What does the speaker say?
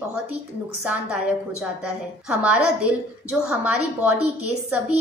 बहुत ही नुकसानदायक हो जाता है। हमारा दिल जो हमारी बॉडी के सभी